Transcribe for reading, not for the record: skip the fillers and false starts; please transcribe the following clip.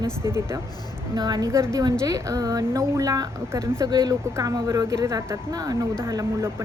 नसते तिथं. आणि गर्दी म्हणजे 9ला, कारण सगळे लोक कामावर वगैरे जातात ना, 9-10ला मुलं पण.